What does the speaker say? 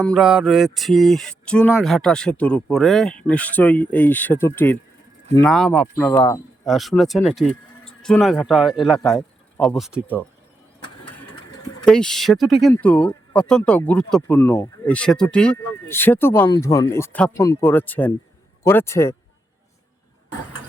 আমরা রয়েছি চুনাঘাটা সেতুর উপরে। নিশ্চয়ই এই সেতুটির নাম আপনারা শুনেছেন। এটি চুনাঘাটা এলাকায় অবস্থিত। এই সেতুটি কিন্তু অত্যন্ত গুরুত্বপূর্ণ। এই সেতুটি সেতু বন্ধন স্থাপন করেছে।